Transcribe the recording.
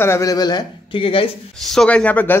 Available है, ठीक है guys. So guys यहाँ पे गर्ल्स।